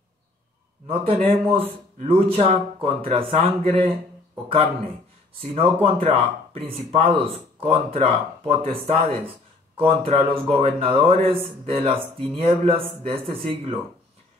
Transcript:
No tenemos lucha contra sangre o carne, sino contra principados, contra potestades, contra los gobernadores de las tinieblas de este siglo,